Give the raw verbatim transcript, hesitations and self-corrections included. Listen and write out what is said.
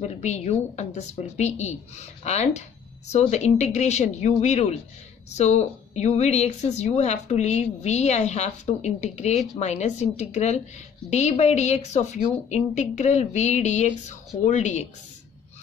Will be u and this will be e. And so the integration U V rule. So U V dx is u have to leave, v I have to integrate, minus integral d by dx of u integral v dx whole dx.